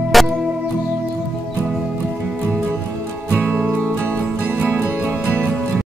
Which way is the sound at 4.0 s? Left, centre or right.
Right.